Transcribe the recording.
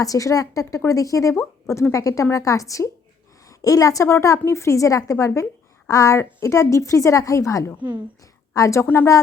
আছে সেটা একটা একটা করে দেখিয়ে দেবো। প্রথমে প্যাকেটটা আমরা কাটছি। এই লাচ্ছা পরোটা আপনি ফ্রিজে রাখতে পারবেন, আর এটা ডিপ ফ্রিজে রাখাই ভালো। আর যখন আমরা